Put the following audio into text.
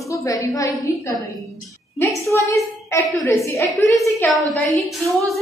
उसको वेरीफाई ही कर रही है। Next one is accuracy. Accuracy क्या होता है? ये क्लोज।